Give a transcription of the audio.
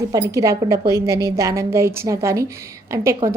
పనికి రాకుండా పోయిందని దానంగా ఇచ్చినా కానీ అంటే కొంత.